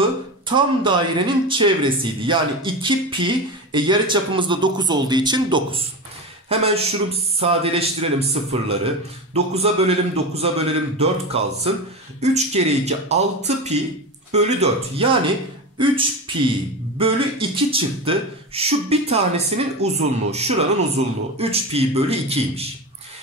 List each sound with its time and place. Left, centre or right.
0.5 s speech: centre